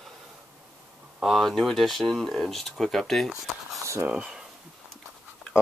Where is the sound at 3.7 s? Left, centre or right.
Right.